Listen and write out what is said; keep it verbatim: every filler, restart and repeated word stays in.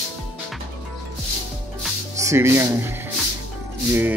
सीढ़ियाँ हैं ये।